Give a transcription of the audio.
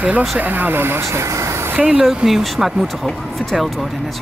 Losser en Hallo Losser. Geen leuk nieuws, maar het moet toch ook verteld worden natuurlijk.